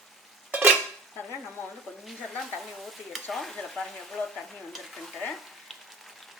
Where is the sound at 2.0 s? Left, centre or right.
Centre.